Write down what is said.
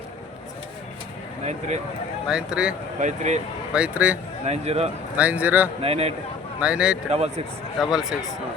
93. 93. 53. 53. 90. 90. 98. 98. 66. 66.